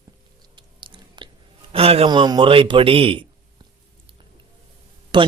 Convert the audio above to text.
ஆகம முறைப்படி.